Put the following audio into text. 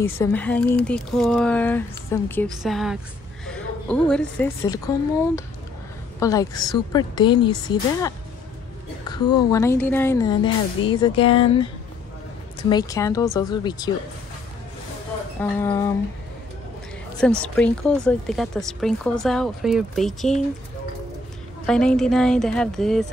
Some hanging decor, some gift sacks. Ooh, what is this? Silicone mold? But like super thin, you see that? Cool, $1.99. And then they have these again to make candles. Those would be cute. Some sprinkles, like they got the sprinkles out for your baking. $5.99. They have this.